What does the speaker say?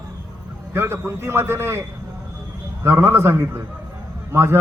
त्यावेळी त्या कुंती मातेने कर्णाला सांगितलं, माझ्या.